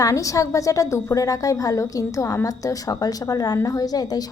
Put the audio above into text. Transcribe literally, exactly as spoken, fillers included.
জানি শাক ভাজাটা দুপুরে রাখাই ভালো, কিন্তু আমার তো সকাল সকাল রান্না হয়ে যায়, তাই।